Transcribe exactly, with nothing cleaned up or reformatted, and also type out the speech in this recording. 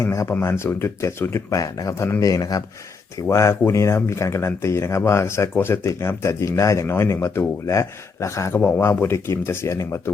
นะครับประมาณ ศูนย์จุดเจ็ด ศูนย์จุดแปด นะครับเท่านั้นเองนะครับ ถือว่าคู่นี้นะครับมีการการันตีนะครับว่าไซโกเซติกนะครับจะยิงได้อย่างน้อย หนึ่ง ประตู และราคาก็บอกว่าโบเดกิมจะเสีย หนึ่ง ประตู